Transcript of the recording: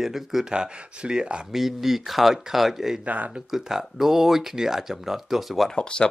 នឹងគឺថាស្លៀកអាមីនីខើចខើចអីណានឹងគឺថាដូចគ្នាអាចំនួនទសវត្ស60។